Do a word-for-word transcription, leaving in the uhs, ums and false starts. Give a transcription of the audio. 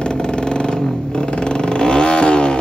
(no speech)